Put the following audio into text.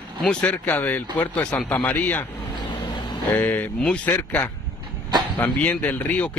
Muy cerca del puerto de Santa María, muy cerca también del río que